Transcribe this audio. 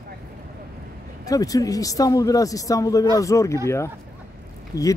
Tabii İstanbul'da biraz zor gibi ya.